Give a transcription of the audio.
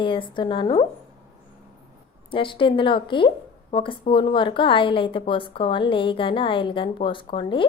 వేస్తున్నాను. నెక్స్ట్ ఇందులోకి ఒక స్పూన్ వరకు ఆయిల్ అయితే పోసుకోవాలి. నెయ్యి కానీ ఆయిల్ కానీ పోసుకోండి.